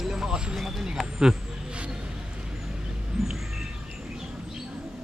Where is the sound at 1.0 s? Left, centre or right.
Centre.